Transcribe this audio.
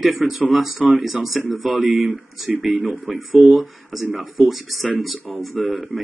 Difference from last time is I'm setting the volume to be 0.4, as in about 40% of the